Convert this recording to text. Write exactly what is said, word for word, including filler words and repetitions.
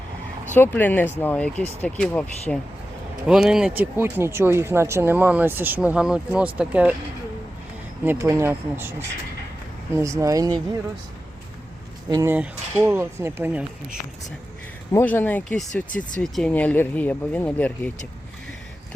Соплі не знаю, якісь такі взагалі. Вони не тікуть, нічого їх наче нема, але якщо шмигануть нос, таке непонятне щось. Не знаю, і не вірус, і не холод, непонятно, що це. Може, на якісь оці цвітіння алергія, бо він алергетик.